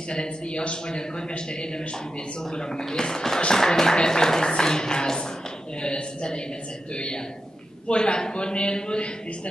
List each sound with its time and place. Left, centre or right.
0.1 s a man's voice: left
2.9 s a man's voice: centre
7.9 s a man's voice: left